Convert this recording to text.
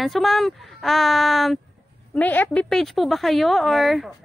So ma'am, may FB page po ba kayo or?